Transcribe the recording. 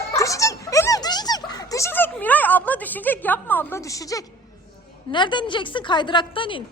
Düşecek Elif, düşecek. Düşecek Miray abla, düşecek. Yapma abla, düşecek. Nereden ineceksin? Kaydıraktan in.